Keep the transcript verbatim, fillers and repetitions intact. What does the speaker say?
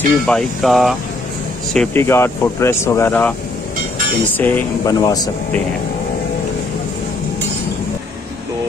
Bike का safety guard, footrest वगैरह इनसे बनवा सकते हैं। तो।